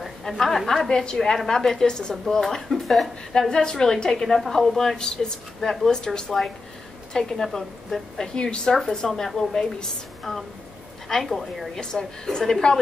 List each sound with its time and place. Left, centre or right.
0.3 s a woman's voice: centre
0.8 s a woman's voice: centre
2.7 s a woman's voice: centre
11.7 s a woman's voice: centre